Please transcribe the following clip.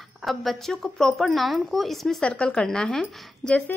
अब बच्चों को प्रॉपर नाउन को इसमें सर्कल करना है। जैसे।